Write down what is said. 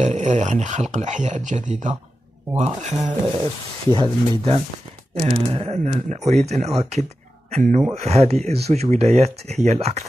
يعني خلق الأحياء الجديدة. وفي هذا الميدان أريد أن أؤكد أن هذه الزوج ولايات هي الأكثر.